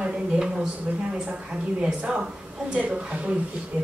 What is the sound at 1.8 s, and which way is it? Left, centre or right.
A woman's voice, right.